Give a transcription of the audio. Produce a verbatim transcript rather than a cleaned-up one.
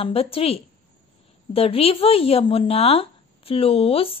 Number three. The river Yamuna flows.